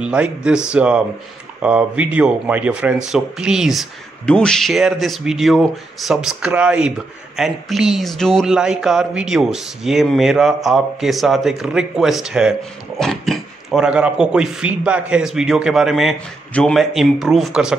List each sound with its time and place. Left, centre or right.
0.0 s speech: centre